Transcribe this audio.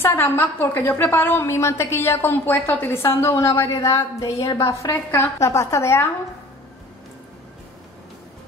Ambas porque yo preparo mi mantequilla compuesta utilizando una variedad de hierba fresca, la pasta de ajo.